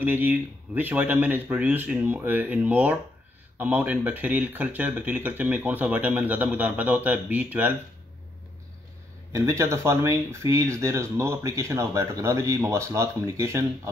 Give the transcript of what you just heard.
Ji, which vitamin is produced in more amount in bacterial culture? Bacterial culture में कौन सा vitamin ज़्यादा मिकदार में पैदा होता है? B12। In which of the following fields there is no application of biotechnology? मवासलात, communication.